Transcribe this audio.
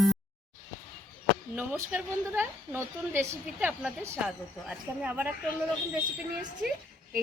নমস্কার বন্ধুরা, নতুন রেসিপিতে আপনাদের স্বাগত। আজকে আমি আবার একটা অন্যরকম রেসিপি নিয়ে এসেছি। এই